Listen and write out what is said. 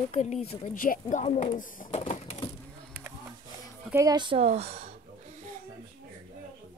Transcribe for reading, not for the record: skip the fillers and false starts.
Look at these legit goggles. Okay guys, so.